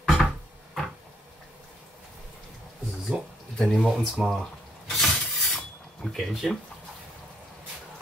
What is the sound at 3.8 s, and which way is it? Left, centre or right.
Speech, centre.